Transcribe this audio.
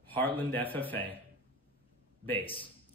Heartland FFA, Base.